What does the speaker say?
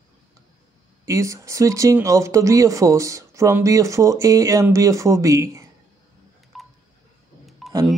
is switching of the VFOs from VFO A and VFO B. And